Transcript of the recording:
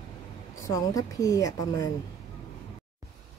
2 ทัพพีอะประมาณ